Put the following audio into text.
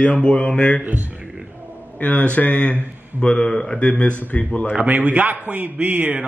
Young Boy on there. This nigga. You know what I'm saying? But I did miss some people. Like, I mean, we got Queen B here.